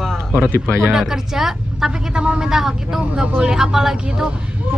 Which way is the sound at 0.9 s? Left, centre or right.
Centre.